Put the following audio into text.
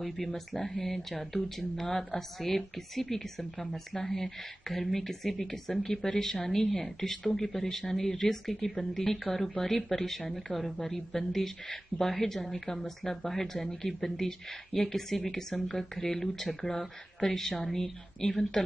कोई भी मसला है, जादू, जिन्नात, आसेब, किसी भी किस्म का मसला है, घर में किसी भी किस्म की परेशानी है, रिश्तों की परेशानी, रिज़्क की बंदिश, कारोबारी परेशानी, कारोबारी बंदिश, बाहर जाने का मसला, बाहर जाने की बंदिश, या किसी भी किस्म का घरेलू झगड़ा, परेशानी, इवन।